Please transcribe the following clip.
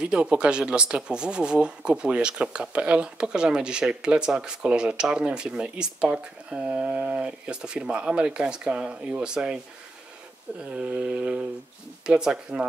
Wideo pokazie dla sklepu www.kupujesz.pl. Pokażemy dzisiaj plecak w kolorze czarnym firmy Eastpak. Jest to firma amerykańska, USA. Plecak na